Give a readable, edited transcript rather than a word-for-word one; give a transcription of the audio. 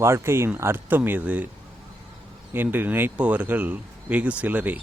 வாழ்க்கையின் அர்த்தம் எது என்று நினைப்பவர்கள் வெகு சிலரே.